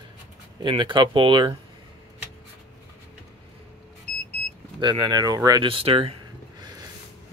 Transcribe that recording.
In the cup holder. Then it'll register.